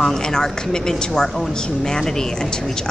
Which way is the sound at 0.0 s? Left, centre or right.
Centre.